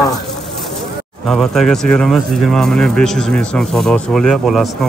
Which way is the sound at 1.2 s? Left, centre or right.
Centre.